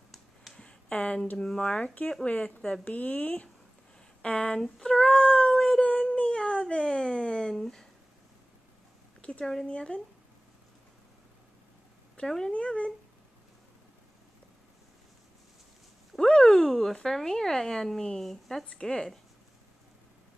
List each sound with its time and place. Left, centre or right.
0.1 s a sound: centre
0.6 s a sound: left
1.4 s speech: centre
2.2 s speech: left
4.6 s speech: centre
5.8 s dog: left
6.3 s a sound: centre
9.2 s a sound: left
9.7 s speech: left
12.2 s speech: centre
12.5 s speech: left
16.2 s speech: centre
18.7 s speech: centre